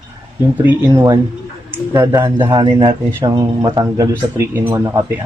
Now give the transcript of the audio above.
Yung 3-in-1, dadahan-dahanin natin siyang matanggal sa 3-in-1 na kape.